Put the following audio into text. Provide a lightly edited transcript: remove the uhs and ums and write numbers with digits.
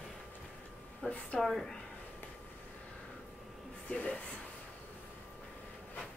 Let's start. Let's do this.